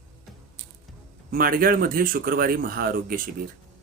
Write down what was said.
माडग्याळमध्ये शुक्रवारी महाआरोग्य शिबिर.